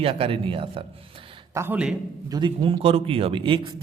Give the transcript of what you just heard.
আকারে নিয়ে আসার। তাহলে যদি গুণ করো কী হবে? এক্স।